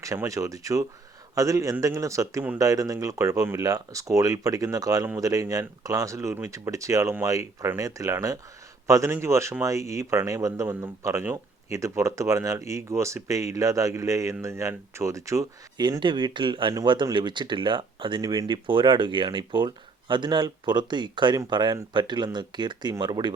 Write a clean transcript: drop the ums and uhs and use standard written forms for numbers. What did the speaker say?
ക്ഷമ ചോദിച്ചു. അതിൽ എന്തെങ്കിലും സത്യമുണ്ടായിരുന്നെങ്കിൽ കുഴപ്പമില്ല. സ്കൂളിൽ പഠിക്കുന്ന കാലം മുതലേ ഞാൻ ക്ലാസ്സിൽ ഒരുമിച്ച് പഠിച്ചയാളുമായി പ്രണയത്തിലാണ്. 15 വർഷമായി ഈ പ്രണയബന്ധമെന്നും പറഞ്ഞു. ഇത് പുറത്തു പറഞ്ഞാൽ ഈ ഗോസിപ്പേ ഇല്ലാതാകില്ലേ എന്ന് ഞാൻ ചോദിച്ചു. എന്റെ വീട്ടിൽ അനുവാദം ലഭിച്ചിട്ടില്ല. അതിനുവേണ്ടി പോരാടുകയാണ് ഇപ്പോൾ. അതിനാൽ പുറത്ത് ഇക്കാര്യം പറയാൻ പറ്റില്ലെന്ന് കീർത്തി മറുപടി.